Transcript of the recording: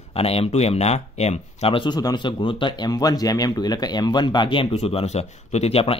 અને એમ ટુ એમના એમ. તો આપણે શું શોધવાનું છે? ગુણોત્તર એમ વન જેમ એમ ટુ, એટલે કે એમ વન ભાગ્યા એમ ટુ શોધવાનું છે. તો તેથી આપણે